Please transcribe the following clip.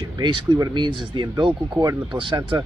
Basically what it means is the umbilical cord and the placenta.